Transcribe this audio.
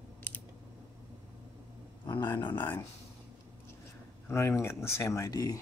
0909. I'm not even getting the same ID.